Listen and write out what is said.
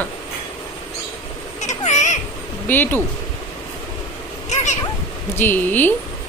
B2 जी।